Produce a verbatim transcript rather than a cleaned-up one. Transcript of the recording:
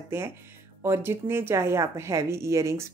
सकते हैं और जितने चाहे आप हैवी इयररिंग्स।